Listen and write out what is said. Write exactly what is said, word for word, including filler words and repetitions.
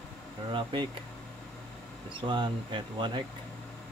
Raw pig. This one at one egg.